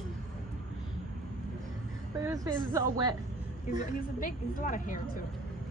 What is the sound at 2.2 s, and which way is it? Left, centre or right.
Speech, centre.